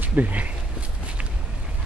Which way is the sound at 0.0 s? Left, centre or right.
Right.